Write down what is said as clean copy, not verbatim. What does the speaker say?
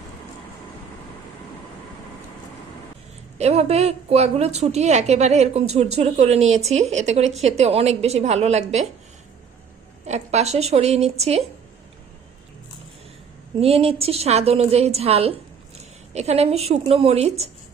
এভাবে কোয়াগুলো ছুটিয়ে একেবারে এরকম ঝুরঝুরে করে নিয়েছি, এতে করে খেতে অনেক বেশি ভালো লাগবে। এক পাশে সরিয়ে নিচ্ছি। নিয়ে নিচ্ছি স্বাদ অনুযায়ী ঝাল। এখানে আমি শুকনো মরিচ